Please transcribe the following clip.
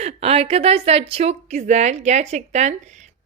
Arkadaşlar çok güzel. Gerçekten.